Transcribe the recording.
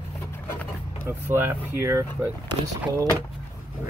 A flap here, but this hole